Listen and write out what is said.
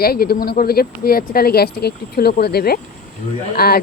যায়। যদি মনে করবে যে পুড়ে যাচ্ছে তাহলে গ্যাসটাকে একটু স্লো করে দেবে। আর।